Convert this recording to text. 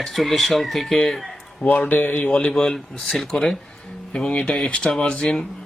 41 সাল থেকে ওয়ার্ল্ডে এই olive oil sell করে এবং এটা এক্সট্রা ভার্জিন।